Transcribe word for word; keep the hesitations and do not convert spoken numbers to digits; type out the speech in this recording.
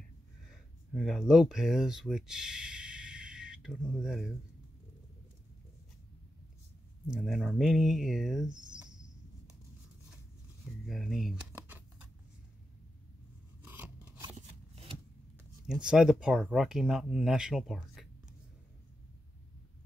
We got Lopez, which don't know who that is. And then Armini is, you got a name. Inside the park, Rocky Mountain National Park.